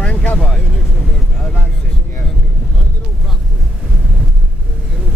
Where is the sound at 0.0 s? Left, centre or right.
Left.